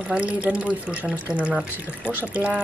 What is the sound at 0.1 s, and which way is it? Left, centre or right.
Speech, centre.